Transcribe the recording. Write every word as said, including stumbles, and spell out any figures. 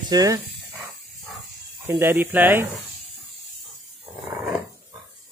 Sir? Can Daddy play?